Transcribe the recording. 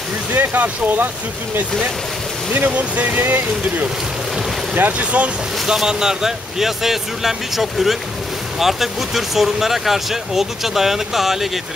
Yüzeye karşı olan sürtünmesini minimum seviyeye indiriyoruz. Gerçi son zamanlarda piyasaya sürülen birçok ürün artık bu tür sorunlara karşı oldukça dayanıklı hale getirildi.